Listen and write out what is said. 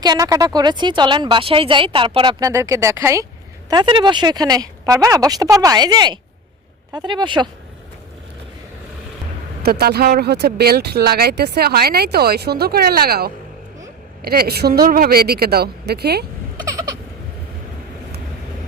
কেনাকাটা করেছি, চলেন বাসায় যাই, তারপর আপনাদেরকে দেখাই। তাড়াতাড়ি বসো এখানে, পারবা? বসতে পারবা? এই যে তাড়াতাড়ি বসো। তো তালহাওর হচ্ছে বেল্ট লাগাইতেছে, হয় নাই তো? সুন্দর করে লাগাও, এটা সুন্দরভাবে এদিকে দাও দেখি।